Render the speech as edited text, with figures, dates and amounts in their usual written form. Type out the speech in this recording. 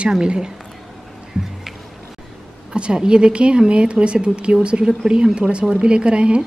शामिल है। अच्छा, ये देखें, हमें थोड़े से दूध की और ज़रूरत पड़ी, हम थोड़ा सा और भी लेकर आए हैं।